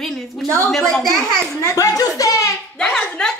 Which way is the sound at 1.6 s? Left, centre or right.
Left.